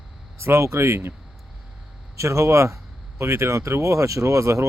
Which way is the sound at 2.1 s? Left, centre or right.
Right.